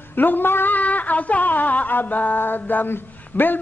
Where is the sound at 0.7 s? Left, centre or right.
Left.